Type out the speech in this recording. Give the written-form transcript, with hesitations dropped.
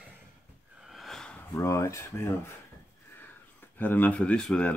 Right, now I've had enough of this without